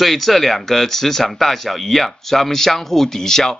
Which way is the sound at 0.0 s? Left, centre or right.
Centre.